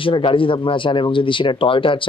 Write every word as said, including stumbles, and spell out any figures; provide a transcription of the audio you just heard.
গাড়ি যদি আপনারা চান এবং যদি সেটা টয়োটার।